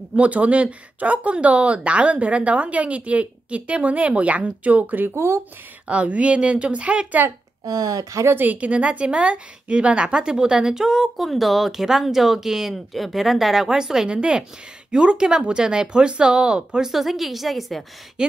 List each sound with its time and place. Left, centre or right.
0.1 s a woman's voice: right
5.9 s a woman's voice: right
8.5 s a woman's voice: right; by 12.7 s centre
12.7 s speech: centre
14.0 s speech: right
16.9 s speech: centre